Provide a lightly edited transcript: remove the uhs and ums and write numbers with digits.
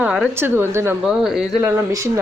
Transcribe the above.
அரைச்சது வந்து நம்ம இதுலலாம் மிஷினில்.